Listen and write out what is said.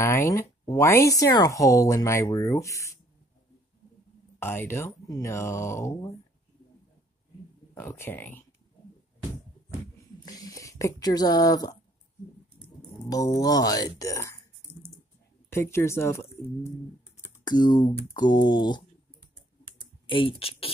Why is there a hole in my roof? I don't know. Okay. Pictures of blood. Pictures of Google HQ.